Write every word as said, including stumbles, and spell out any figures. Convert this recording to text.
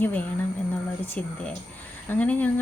വേണം എന്നുള്ളൊരു ചിന്തയായി. അങ്ങനെ ഞങ്ങൾ.